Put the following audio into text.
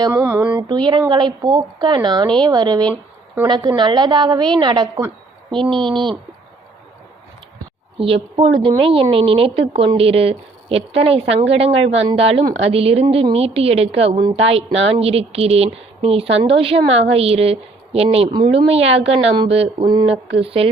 உன் துயரங்களை போக்க நானே வருவேன். உனக்கு நல்லதாகவே நடக்கும். இனி நீ எப்பொழுதுமே என்னை நினைத்து கொண்டிரு. எத்தனை சங்கடங்கள் வந்தாலும் அதிலிருந்து மீட்டு எடுக்க உன் தாய் நான் இருக்கிறேன். நீ சந்தோஷமாக இரு. என்னை முழுமையாக நம்பு. உனக்கு.